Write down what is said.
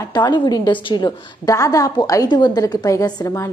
టాలీవుడ్ ఇండస్ట్రీలో దాదాపు 500కి పైగా సినిమాలు.